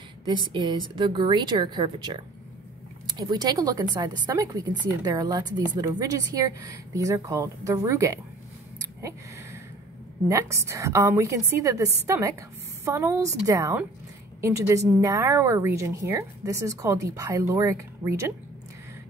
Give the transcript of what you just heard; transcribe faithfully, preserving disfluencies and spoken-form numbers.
This is the greater curvature. If we take a look inside the stomach, we can see that there are lots of these little ridges here. These are called the rugae. Okay. Next, um, we can see that the stomach funnels down into this narrower region here. This is called the pyloric region.